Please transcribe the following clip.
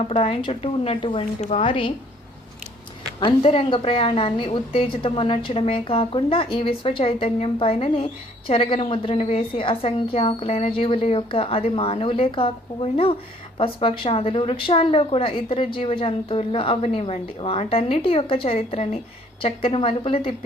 ఆయన చుట్టూ ఉన్నటువంటి వారి అంతరంగ ప్రయాణాన్ని ఉత్తేజితమనర్చడమే కాకుండా ఈ విశ్వ చైతన్యం పైననే చెరగని ముద్రను వేసి అసంఖ్యాకులైన జీవుల యొక్క, అది మానవులే కాకపోయినా పశుపక్షాదులు, వృక్షాల్లో కూడా ఇతర జీవ జంతువుల్లో అవనివ్వండి, వాటన్నిటి యొక్క చరిత్రని చక్కని మలుపులు తిప్పి.